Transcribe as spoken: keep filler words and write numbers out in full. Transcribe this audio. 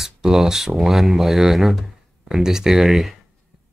Plus one भयो, होइन? अनि त्यस्तै गरी।